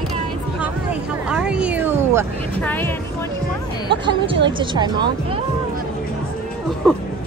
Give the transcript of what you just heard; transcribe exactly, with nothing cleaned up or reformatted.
Hi guys. Hi, how are you? You can try anyone you want. What kind would you like to try, Mom?